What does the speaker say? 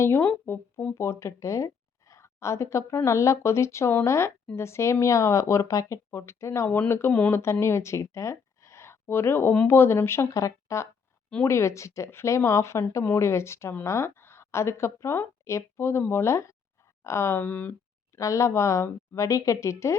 உப்பும் போட்டுட்டு அதுக்கப்புறம் நல்லா கொதித்தோன்னே இந்த சேமியாவை ஒரு பாக்கெட் போட்டுட்டு நான் 1க்கு 3 தண்ணி வச்சுக்கிட்டேன். ஒரு 9 நிமிஷம் கரெக்டாக மூடி வச்சுட்டு ஃப்ளேம் ஆஃப் பண்ணிட்டு மூடி வச்சிட்டோம்னா அதுக்கப்புறம் எப்போதும் போல் நல்லா வடிகட்டிட்டு.